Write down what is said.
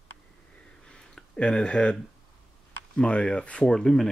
And it had my 4 Luminator.